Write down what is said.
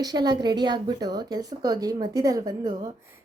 ಆಗಿ ರೆಡಿ ಆಗಿಬಿಟ್ಟು ಕೆಲ್ಸಕ್ಕೆ ಹೋಗಿ ಮಧ್ಯದಲ್ಲಿ ಬಂದು.